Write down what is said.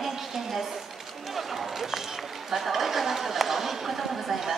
変危険です。また折れたバットが飛んでいくこともございます。